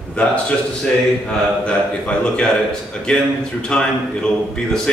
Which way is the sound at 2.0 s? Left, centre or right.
Centre.